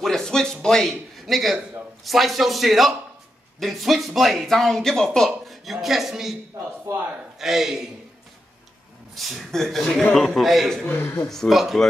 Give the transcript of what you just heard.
With a switchblade. Nigga, slice your shit up, then switch blades. I don't give a fuck. You catch me. That was fire. Hey. Hey. Fuck it.